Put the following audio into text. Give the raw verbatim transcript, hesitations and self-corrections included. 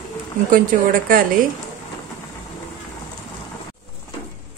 ఇంకొంచెం ఉడకాలి.